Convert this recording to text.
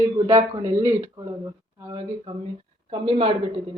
ಗುಡ್ಡ ಹಾಕ್ಕೊಂಡು ಎಲ್ಲಿ ಇಟ್ಕೊಳ್ಳೋದು, ಹಾಗಾಗಿ ಕಮ್ಮಿ ಕಮ್ಮಿ ಮಾಡಿಬಿಟ್ಟಿದ್ದೀನಿ.